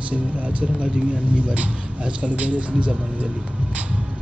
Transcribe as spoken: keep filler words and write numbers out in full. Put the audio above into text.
राजरंगाची आणणी बारी. आजकाल बरेचली जमानी जाली.